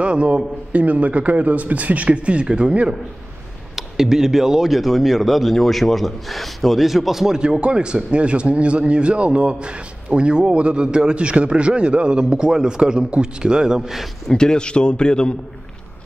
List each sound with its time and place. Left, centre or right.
0.0 s a man's voice: right
3.7 s a man's voice: centre
7.4 s a man's voice: centre
14.3 s a man's voice: centre